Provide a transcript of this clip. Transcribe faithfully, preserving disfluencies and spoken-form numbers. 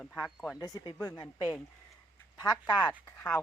ผักก่อนเดี๋ยวสิไปเบิ่งอันแปลง ผักกาดขาว